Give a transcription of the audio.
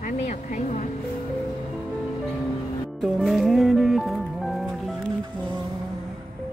还没有开花。多美丽的茉莉花。